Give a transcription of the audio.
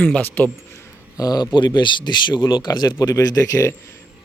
বাস্তব পরিবেশ দৃশ্যগুলো, কাজের পরিবেশ দেখে।